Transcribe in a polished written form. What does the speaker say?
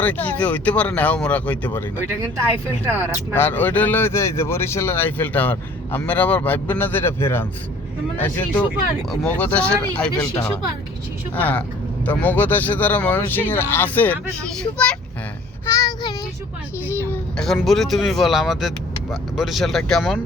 কি যে হইতে পারে না মোরা কইতে পারি না। ওইটা কিন্তু আইফেল টাওয়ার আপনার। আর ওইটা হলো ওই যে বরিশালের আইফেল টাওয়ার। আমরা আবার ভাববেন না যে এটা ফ্রান্স, এটা কিন্তু মগদেশের আইফেল টাওয়ার। হ্যাঁ, তো মগদেশে যারা ময়মনসিংহের আছেন, শিশু পার্ক। হ্যাঁ। হ্যাঁ, ওখানে শিশু। এখন বুড়ি তুমি বল আমাদের বরিশালটা কেমন?